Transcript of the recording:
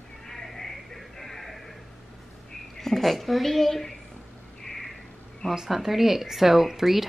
Okay. 38. Well, it's not 38. So 3